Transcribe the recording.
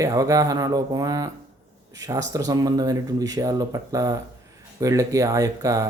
అవగాహన లోపమా, శాస్త్ర సంబంధమైనటువంటి విషయాల పట్ల వీళ్ళకి ఆ యొక్క.